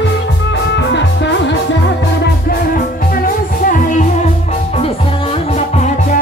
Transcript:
Bapak Hajat Bager anu sayang diserang Bapak Hajat.